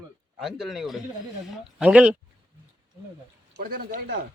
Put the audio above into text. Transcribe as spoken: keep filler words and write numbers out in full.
Uncle நீ கொடு. Uncle.